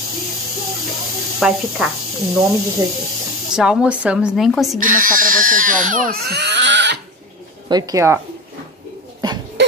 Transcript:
Vai ficar, em nome de Jesus. Já almoçamos, nem consegui mostrar pra vocês o almoço. Porque, ó.